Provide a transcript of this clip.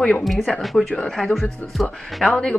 会有明显的会觉得它就是紫色，然后那个。